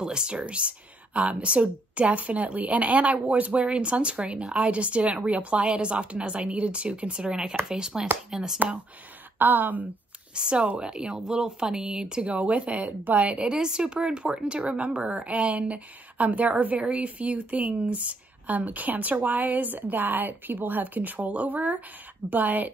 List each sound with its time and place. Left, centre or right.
0.0 s a woman's voice: right
9.4 s a woman's voice: right
10.3 s a woman's voice: right
12.2 s a woman's voice: right
13.9 s a woman's voice: right